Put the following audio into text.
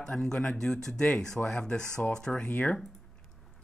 I'm gonna do today. So I have the software here.